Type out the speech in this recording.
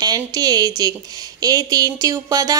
Anti ageing. এই তিনটি উপাদান।